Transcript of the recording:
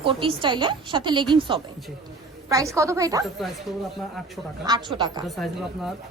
কোটি স্টাইলে, সাথে লেগিংস হবে। জি। প্রাইস কত ভাই এটা? এটা প্রাইস পড়বে আপনার 800 টাকা। 800 টাকা। এটা সাইজ হবে আপনার।